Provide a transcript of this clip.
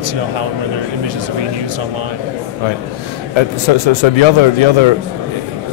To know how and where their images are being used online. Right. So the other.